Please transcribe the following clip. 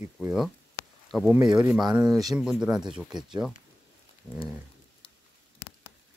있고요. 그러니까 몸에 열이 많으신 분들한테 좋겠죠. 예.